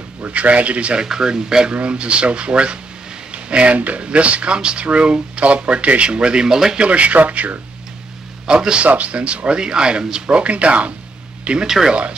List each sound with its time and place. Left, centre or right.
0.2 s speech: right
1.0 s speech: centre
6.8 s speech: right
8.5 s speech: right
8.8 s speech: right
11.6 s speech: centre
11.9 s speech: right